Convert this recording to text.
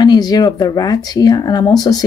Chinese year of the rat here, and I'm also seeing